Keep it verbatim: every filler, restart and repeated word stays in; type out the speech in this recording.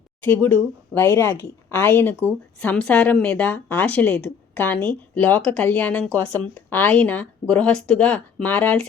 శివుడు వైరాగి. ఆయనకు సంసారం మీద ఆశ లేదు. కానీ లోక కళ్యాణం కోసం ఆయన గృహస్థుగా మారాల్సి.